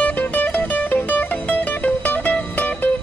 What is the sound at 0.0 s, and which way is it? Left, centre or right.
Music, left.